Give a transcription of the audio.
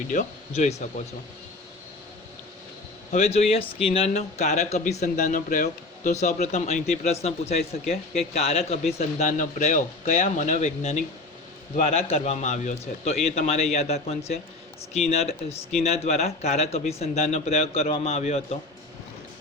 Video જોઈ શકો છો. હવે જોઈએ સ્કિનરનો કારક અભિસંધાનનો પ્રયોગ. તો સૌપ્રથમ અહીંથી પ્રશ્ન પૂછાઈ શકે કે કારક અભિસંધાનનો પ્રયોગ કયા મનોવૈજ્ઞાનિક દ્વારા કરવામાં આવ્યો છે? તો એ તમારે યાદ રાખવાનું છે, સ્કિનર દ્વારા કારક અભિસંધાનનો પ્રયોગ કરવામાં આવ્યો હતો.